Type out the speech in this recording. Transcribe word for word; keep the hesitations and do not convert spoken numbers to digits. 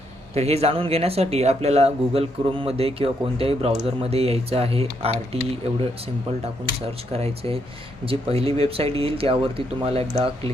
तर हे जाणून घेण्यासाठी आपल्याला गुगल क्रोममध्ये किंवा कोणत्याही ब्राउझरमध्ये यायचं आहे. R T E एवढं सिम्पल टाकून सर्च करायचं आहे. जी पहिली वेबसाईट येईल त्यावरती तुम्हाला एकदा क्लिक.